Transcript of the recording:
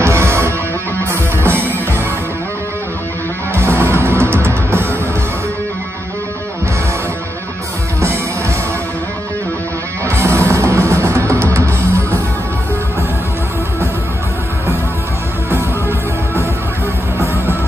(no speech)